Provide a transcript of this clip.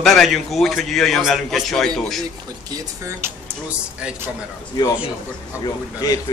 Bemegyünk úgy, hogy jöjjön velünk egy sajtós. Hogy két fő plusz egy kamera. Jó, És akkor úgy jó, két fő.